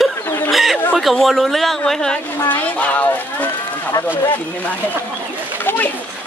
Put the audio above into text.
คุยกับวัวรู้เรื่องเว้ยเฮ้ย เปล่ามันถามว่าโดนหวยกินใช่ไหม อุ้ย